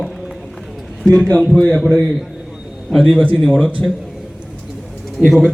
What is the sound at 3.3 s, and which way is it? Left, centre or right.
Speech, centre.